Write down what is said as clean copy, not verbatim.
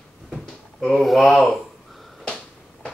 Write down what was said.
Oh wow.